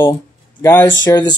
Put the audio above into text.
Guys, share this.